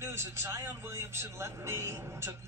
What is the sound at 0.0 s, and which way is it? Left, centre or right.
A man's voice, right.